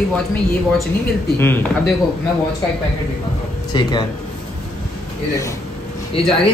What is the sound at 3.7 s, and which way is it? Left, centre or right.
Speech, centre.